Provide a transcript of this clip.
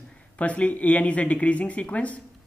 Firstly, an is a decreasing sequence.